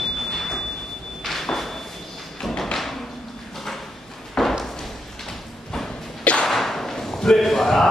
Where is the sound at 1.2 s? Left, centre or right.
Centre.